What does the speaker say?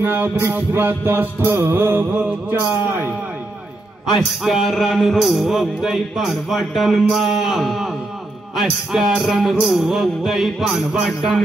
رشوتس تھٲوٕکھ چاے۔ اسہِ کرن روب تَے پان وٹن مال۔ اسہِ کرن روب تَے پان وٹن۔